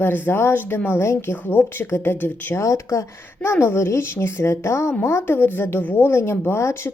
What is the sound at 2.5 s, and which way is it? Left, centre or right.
A woman's voice, left.